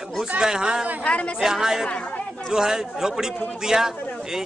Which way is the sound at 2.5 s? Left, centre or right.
Centre.